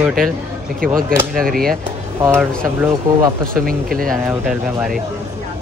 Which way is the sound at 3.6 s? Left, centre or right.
Right.